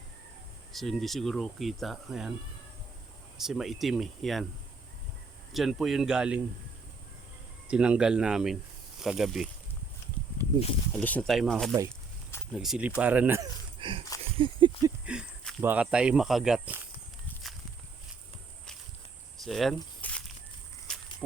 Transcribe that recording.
So hindi siguro kita. Ayan. Kasi maitim eh. Yan. Diyan po yun galing. Tinanggal namin kagabi. Alis na tayo, mga kabay. Nagsiliparan na. Baka tayo makagat. So yan.